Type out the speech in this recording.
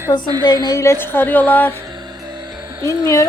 Tasın değneğiyle çıkarıyorlar. Bilmiyorum.